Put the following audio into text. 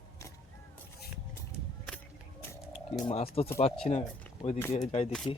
কি মাছ তো পাচ্ছি না, ওইদিকে যাই দেখি।